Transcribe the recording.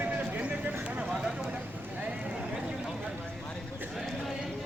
બેનને કેમ તમે વાંધા છો બધા?